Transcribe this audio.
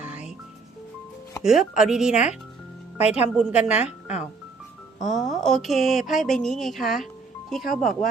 าย ฮึบเอาดีๆนะ ไปทำบุญกันนะอ้าว อ๋อโอเคไพ่ใบนี้ไงคะ ที่เขาบอกว่า